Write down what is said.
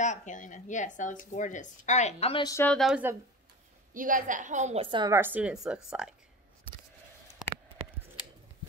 Job, Kaylina. Yes, that looks gorgeous. All right, I'm going to show those of you guys at home what some of our students looks like.